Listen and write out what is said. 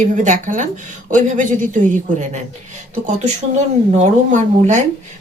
যেভাবে দেখালাম ওইভাবে যদি তৈরি করে নেন তো কত সুন্দর নরম আর মোলায়েম।